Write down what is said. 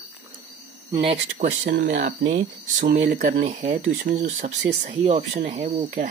next question में आपने सुमेल करने हैं, तो इसमें जो सबसे सही ऑप्शन है वो क्या